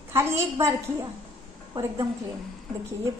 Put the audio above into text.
खाली एक बार किया और एकदम क्लीन। देखिए ये।